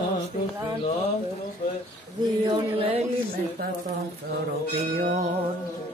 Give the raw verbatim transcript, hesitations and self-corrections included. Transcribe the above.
Φιλάνθρωπε, διον λέλη μετά των ανθρωπιών.